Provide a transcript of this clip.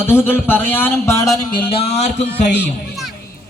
മദ്ഹുകൾ പറയാനും പാടാനും എല്ലാവർക്കും കഴിയും.